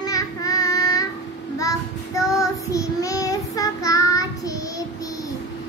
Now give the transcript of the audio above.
भक्तोऽसि मे सखा चेति।